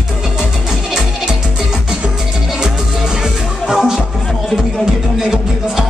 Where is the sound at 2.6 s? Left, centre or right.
Centre.